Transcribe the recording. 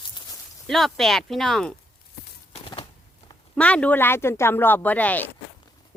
รอบ 8พี่น้อง มาดูหลายจนจำรอบบ่ได้